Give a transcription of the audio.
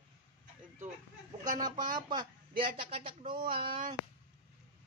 Itu bukan apa-apa, diacak-acak doang.